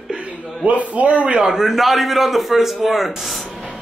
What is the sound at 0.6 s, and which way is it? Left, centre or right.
Speech, right.